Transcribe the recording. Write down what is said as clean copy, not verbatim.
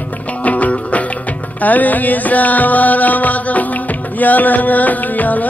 Evinize varamadım, yalnız yalnız.